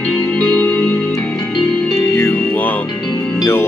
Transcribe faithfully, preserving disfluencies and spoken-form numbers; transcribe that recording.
You won't know.